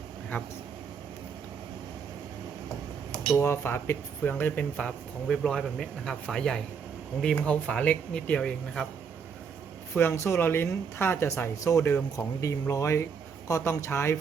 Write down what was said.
นะครับ ตัวฝาปิดเฟืองก็จะเป็นฝาของเวฟร้อยแบบนี้นะครับ ฝาใหญ่ของดีมเขาฝาเล็กนิดเดียวเองนะครับ เฟืองโซ่ล้อลิ้นถ้าจะใส่โซ่เดิมของดีมร้อยก็ต้องใช้